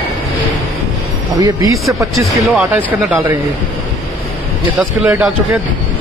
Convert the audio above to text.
अब ये 20 से 25 किलो आटा इसके अंदर डाल रहे हैं। ये 10 किलो एक डाल चुके हैं।